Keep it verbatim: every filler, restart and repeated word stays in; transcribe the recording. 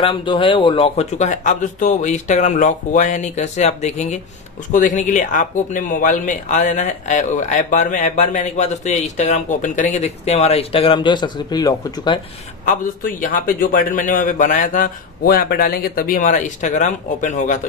Instagram जो है वो लॉक हो चुका है। अब दोस्तों इंस्टाग्राम लॉक हुआ है नहीं कैसे आप देखेंगे, उसको देखने के लिए आपको अपने मोबाइल में आ जाना है ऐप बार में। ऐप बार में आने के बाद दोस्तों ये इंस्टाग्राम को ओपन करेंगे, देखते हैं हमारा इंस्टाग्राम जो है सक्सेसफुली लॉक हो चुका है। अब दोस्तों यहाँ पे जो पैटर्न मैंने वहाँ पे बनाया था वो यहाँ पे डालेंगे, तभी हमारा इंस्टाग्राम ओपन होगा। तो।